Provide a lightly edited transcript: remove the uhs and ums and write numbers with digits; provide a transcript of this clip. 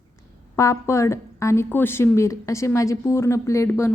पापड आणि कोशिंबीर अशी माझी पूर्ण प्लेट बनवून.